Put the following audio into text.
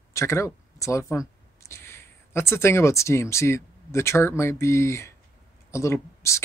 Check it out. It's a lot of fun. That's the thing about Steam. See, the chart might be a little